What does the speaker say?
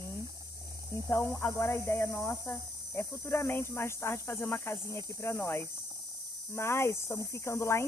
Então, agora a ideia nossa é futuramente, mais tarde, fazer uma casinha aqui para nós. Mas estamos ficando lá em